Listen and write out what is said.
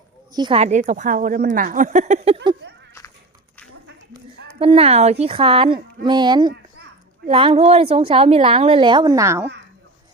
ขี้คร้านเอ็ดกับข้าวเด้อ มันหนาว มันหนาว ขี้คร้าน แม่น ล้างถ้วย ช่วงเช้ามีล้างเลยแล้ว มันหนาว